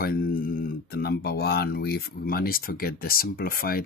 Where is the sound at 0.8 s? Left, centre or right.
Left.